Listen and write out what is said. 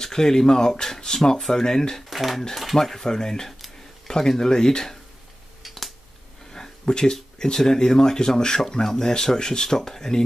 It's clearly marked smartphone end and microphone end. Plug in the lead, which is incidentally the mic is on a shock mount there, so it should stop any